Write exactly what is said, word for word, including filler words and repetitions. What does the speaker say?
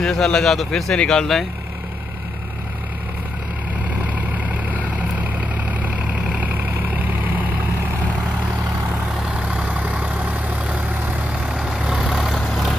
जैसा लगा तो फिर से निकाल रहे हैं।